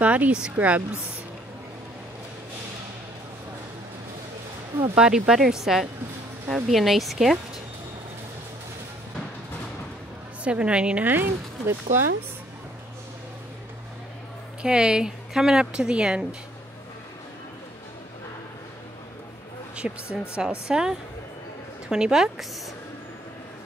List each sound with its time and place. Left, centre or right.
0.0 s a woman's voice: centre
4.9 s a woman's voice: centre
10.4 s a woman's voice: centre; by 12.0 s right
14.6 s a woman's voice: centre
19.7 s a woman's voice: centre